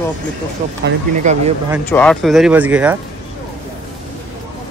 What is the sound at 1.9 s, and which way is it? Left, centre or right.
Speech, centre.